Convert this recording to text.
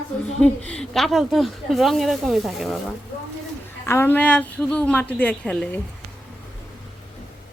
কাঁঠাল তো রং এরকমই থাকে বাবা। আমার মেয়ে আর শুধু মাটি দিয়ে খেলে।